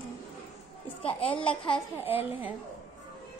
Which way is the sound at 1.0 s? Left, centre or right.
Left.